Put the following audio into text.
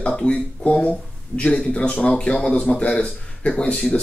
Atue como direito internacional, que é uma das matérias reconhecidas.